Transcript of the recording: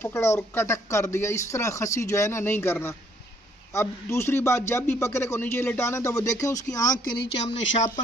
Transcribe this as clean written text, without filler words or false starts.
पकड़ा और कटक कर दिया। इस तरह खसी जो है ना नहीं करना। अब दूसरी बात, जब भी बकरे को नीचे लिटाना तो वो देखें उसकी आंख के नीचे हमने शापर।